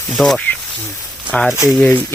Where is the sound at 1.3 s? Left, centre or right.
Centre.